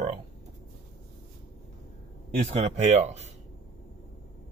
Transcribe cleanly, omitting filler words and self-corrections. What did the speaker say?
It's going to pay off.